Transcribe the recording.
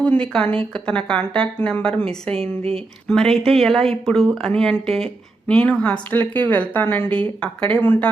ఉంది కానీ తన contact number miss అయింది. మరైతే ఎలా ఇప్పుడు అని అంటే, నేను హాస్టల్కి వెళ్తానండి, అక్కడే ఉంటా.